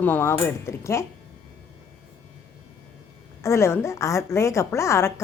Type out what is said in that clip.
மாவு எடுத்திருக்கேன். அதில் வந்து அதே கப்பில் அரை.